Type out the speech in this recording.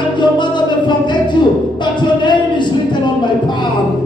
And your mother may forget you, but your name is written on my palm.